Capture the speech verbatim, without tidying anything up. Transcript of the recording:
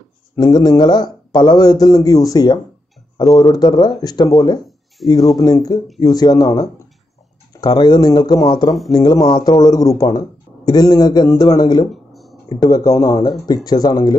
നിങ്ങൾക്ക് നിങ്ങളെ പല വിധത്തിൽ നിങ്ങൾക്ക് യൂസ് ചെയ്യാം. അത് ഓരോരുത്തരുടെ ഇഷ്ടം പോലെ ഈ ഗ്രൂപ്പ് നിങ്ങൾക്ക് യൂസ് ചെയ്യാവുന്നതാണ്. കാരണം ഇത് നിങ്ങൾക്ക് മാത്രം, നിങ്ങൾ മാത്രമുള്ളൊരു ഗ്രൂപ്പാണ്. ഇതിൽ നിങ്ങൾക്ക് എന്ത് വേണമെങ്കിലും ഇട്ട് വെക്കാവുന്നതാണ്. പിക്ചേഴ്സ് ആണെങ്കിലും.